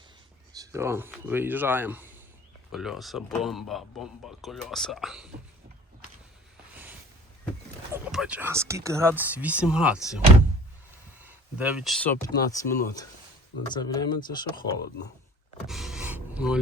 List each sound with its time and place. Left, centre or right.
0.5 s speech: centre
7.9 s speech: centre
11.2 s speech: centre
15.6 s gasp: centre